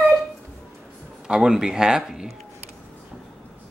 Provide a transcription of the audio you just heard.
I wouldn't be happy.